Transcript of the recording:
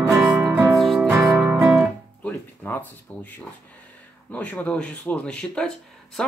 То ли 15 получилось. Ну, в общем, это очень сложно считать.